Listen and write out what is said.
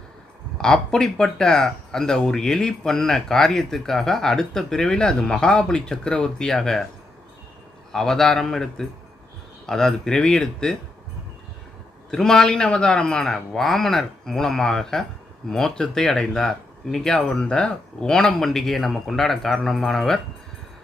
அப்படிப்பட்ட அந்த ஒரு எலி பண்ண காரியத்துக்காக அடுத்த பிறவியில் அது மகாபலி சக்கரவர்த்தியாக அவதாரம் எடுத்து, அதாவது பிறவி எடுத்து திருமாலின் அவதாரமான வாமனர் மூலமாக மோட்சத்தை அடைந்தார். இன்றைக்கி அவர் இந்த ஓணம் பண்டிகையை நம்ம கொண்டாட காரணமானவர்.